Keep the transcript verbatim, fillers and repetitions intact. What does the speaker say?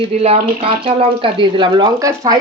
দিলাম, কাঁচা লঙ্কা দিয়ে দিলাম। লঙ্কার সাইজ।